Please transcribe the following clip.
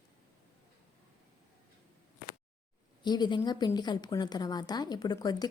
ఈ విధంగా పిండి కలుపుకున్న తర్వాత ఇప్పుడు కొద్ది